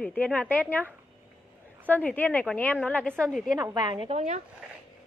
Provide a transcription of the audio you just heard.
Thủy tiên hoa Tết nhá. Sơn thủy tiên này của nhà em nó là cái sơn thủy tiên họng vàng nhé các bác nhá.